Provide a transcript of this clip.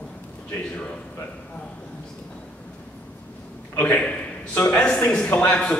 J0, but. Okay, so as things collapse